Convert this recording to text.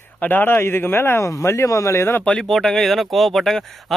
அடாடா, இதுக்கு மேலே மல்லியம்மா மேலே எதனா பழி போட்டாங்க, எதனா கோவப்பட்டாங்க.